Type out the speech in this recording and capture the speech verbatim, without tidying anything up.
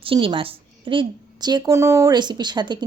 চিংড়ি মাছ। এটি যে কোনো রেসিপির সাথে।